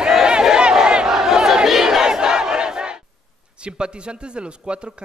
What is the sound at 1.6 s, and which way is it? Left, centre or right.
Battle cry, centre.